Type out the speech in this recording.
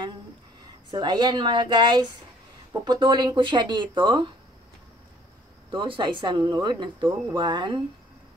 So, ayan mga guys. Puputulin ko siya dito. To sa isang node na to. 1.